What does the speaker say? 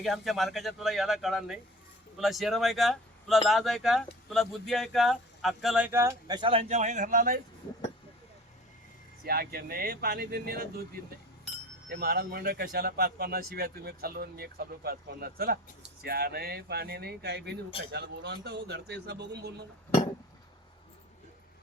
आमच्या मालकाच्या तुला याला कळणार नाही. तुला शरम आहे का? तुला लाज आहे का? तुला बुद्धी आहे का? अक्कल आहे का? कशाला ह्यांच्या मागे घरला आलाय? चहा नाही, पाणी देणे ना, दूध देत नाही. ते महाराज म्हणलं, कशाला 5-50 शिव्या तुम्ही खाल्लो आणि मी खाल्लो 5-50. चला, चहा नाही, पाणी नाही, काही बी नाही, कशाला बोलू आणता हो? घरचा हिस्सा बघून बोल मला.